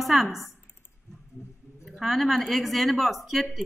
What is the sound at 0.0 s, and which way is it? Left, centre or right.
Speech, centre.